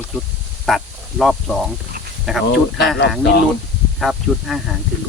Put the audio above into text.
ชุดตัดรอบสองนะครับ โอ้ ชุดห้าหางนี่หลุดครับ ชุดห้าหางคือหลุด